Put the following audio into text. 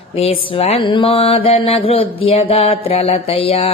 విశ్వన్మోదన హృదయగాత్రలతయా.